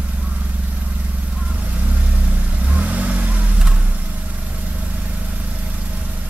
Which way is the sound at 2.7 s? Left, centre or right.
Right.